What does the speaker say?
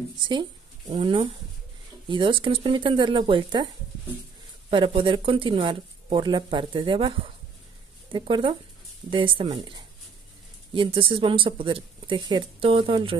¿Sí? 1 y 2, que nos permitan dar la vuelta para poder continuar por la parte de abajo, ¿de acuerdo? De esta manera. Y entonces vamos a poder tejer todo alrededor.